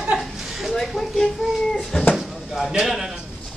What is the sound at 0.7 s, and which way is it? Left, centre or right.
Speech, centre.